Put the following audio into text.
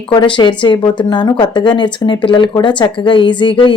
కూడా షేర్ చేయబోతున్నాను. కొత్తగా నేర్చుకునే పిల్లలు కూడా చక్కగా ఈజీగా.